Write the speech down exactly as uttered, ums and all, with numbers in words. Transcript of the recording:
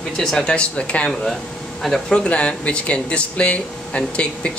which is attached to the camera and a program which can display and take pictures.